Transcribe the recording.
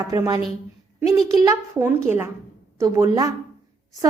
त्याप्रमाणे मी निखिलला फोन केला. तो बोलला.